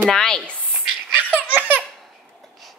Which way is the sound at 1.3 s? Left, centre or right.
Right.